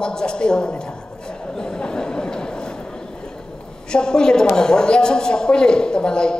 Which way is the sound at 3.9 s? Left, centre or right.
Centre.